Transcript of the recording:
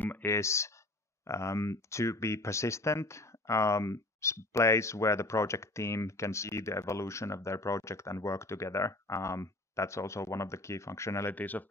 is to be persistent place where the project team can see the evolution of their project and work together. That's also one of the key functionalities of